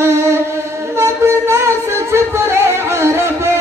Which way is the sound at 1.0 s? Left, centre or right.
Right.